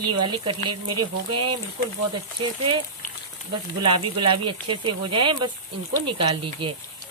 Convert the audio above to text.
ये वाले कटलेट मेरे हो गए हैं बिल्कुल बहुत अच्छे से, बस गुलाबी गुलाबी अच्छे से हो जाए, बस इनको निकाल लीजिए।